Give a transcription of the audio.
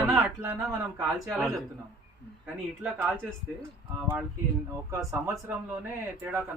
అట్లానా మనం కాల్చేయాలే చెప్తున్నాం. కానీ ఇట్లా కాల్చేస్తే వాళ్ళకి ఒక సంవత్సరంలోనే తేడా.